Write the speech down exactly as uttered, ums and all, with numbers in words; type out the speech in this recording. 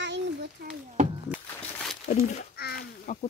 Ini buat saya. Aduh, aku.